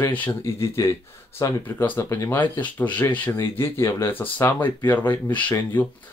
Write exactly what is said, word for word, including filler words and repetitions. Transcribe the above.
Женщин и детей. Сами прекрасно понимаете, что женщины и дети являются самой первой мишенью.